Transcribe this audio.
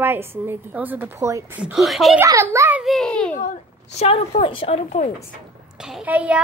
Right, Snoogie. Those are the points. He got 11. Show the points. Show the points. Okay. Hey, y'all.